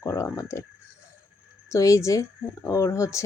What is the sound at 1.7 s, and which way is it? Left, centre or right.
Speech, left.